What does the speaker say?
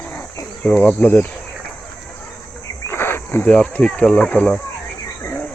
এবং আপনাদের যে আর্থিক আল্লাহ তাআলা।